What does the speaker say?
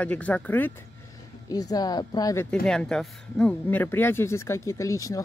Садик закрыт из-за private event ов. Ну, мероприятия здесь какие-то личного.